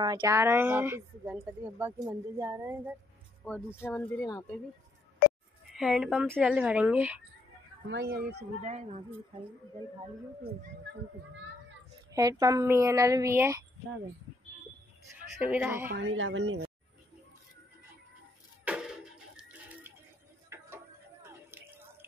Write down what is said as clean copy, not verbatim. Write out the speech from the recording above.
जा रहे हैं। गणपति बप्पा के मंदिर जा रहे हैं इधर, और दूसरा मंदिर है वहाँ पे भी। हैंड पंप से जल भरेंगे। हमारे यहाँ ये सुविधा है, वहाँ पे भी खाली जल खाली है तो हैंड पंप भी है, नल भी है, सुविधा है। पानी लावण्य।